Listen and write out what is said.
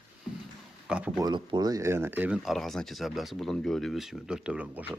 Qapı qoyulub burada, yəni evin arxasına keçə bilərsiniz. Buradan gördüyünüz kimi dörd dövrəm qoşa.